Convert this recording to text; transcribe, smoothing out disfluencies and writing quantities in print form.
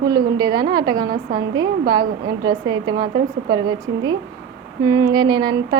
ఉండేదాన్ని అట్ట కానొస్తుంది. బాగా డ్రెస్ అయితే మాత్రం సూపర్గా వచ్చింది. ఇంకా నేనంతా.